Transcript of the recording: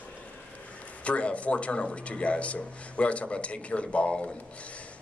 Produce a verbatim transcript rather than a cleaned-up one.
Three, uh, four turnovers, two guys. So we always talk about taking care of the ball and.